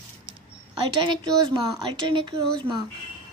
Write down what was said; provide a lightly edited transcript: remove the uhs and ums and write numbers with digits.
Ultra Necrozma, Ultra Necrozma.